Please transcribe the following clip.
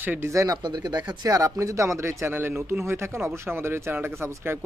সেই ডিজাইন আপনাদেরকে দেখাচ্ছি। আর আপনি যদি আমাদের এই চ্যানেলে নতুন হয়ে থাকেন, অবশ্যই আমাদের এই চ্যানেলটাকে সাবস্ক্রাইব।